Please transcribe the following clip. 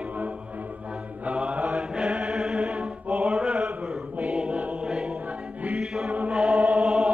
Thy name forevermore. We will.